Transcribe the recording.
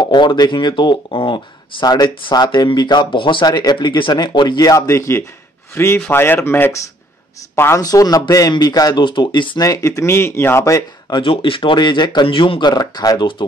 और देखेंगे तो 7.5 MB का बहुत सारे एप्लीकेशन है। और ये आप देखिए free fire max 590 MB का है दोस्तों। इसने इतनी यहाँ पे जो स्टोरेज है कंज्यूम कर रखा है दोस्तों।